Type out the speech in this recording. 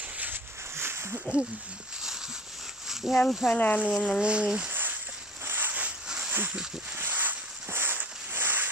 You having fun, Abby, in the leaves.